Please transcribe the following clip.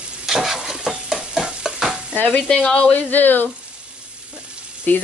Everything I always do.